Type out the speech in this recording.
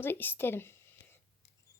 İsterim.